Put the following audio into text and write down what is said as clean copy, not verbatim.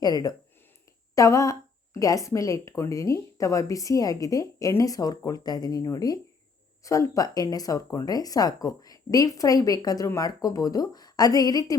2. ತವಾ gas ಮೇಲೆ ಇಟ್ಕೊಂಡಿದ್ದೀನಿ. ತವಾ ಬಿಸಿಯಾಗಿದೆ. ಎಣ್ಣೆ ಸವರ್ಕೊಳ್ತಾ ಇದ್ದೀನಿ ನೋಡಿ. ಸ್ವಲ್ಪ ಎಣ್ಣೆ ಸವರ್ಕೊಂಡ್ರೆ ಸಾಕು. ಡೀಪ್ ಫ್ರೈ ಬೇಕಾದರೂ ಮಾಡ್ಕೋಬೋದು, ಆದರೆ ಈ ರೀತಿ.